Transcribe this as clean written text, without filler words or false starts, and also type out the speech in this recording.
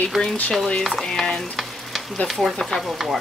Green chilies and the fourth a cup of water.